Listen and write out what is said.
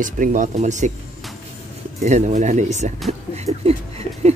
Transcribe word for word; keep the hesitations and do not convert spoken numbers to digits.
Spring baka tumalsik. Ayan, wala na isa.